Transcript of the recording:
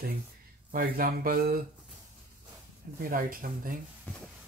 Thing. For example, let me write something.